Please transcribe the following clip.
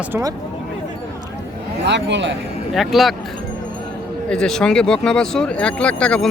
Customer lakh বলে। 1 লাখ। এই যে সঙ্গে বকনা বাছুর, 1 লাখ টাকা।